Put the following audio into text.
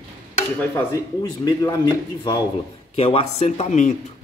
Você vai fazer o esmerilamento de válvula, que é o assentamento.